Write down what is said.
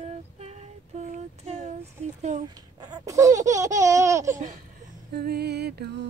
The Bible tells me so. Little.